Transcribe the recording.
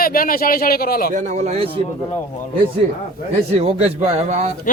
બે ના 40 40 કરો હાલો. બેના ઓલા 80 80 80 ઓગેશભાઈ હવે આ.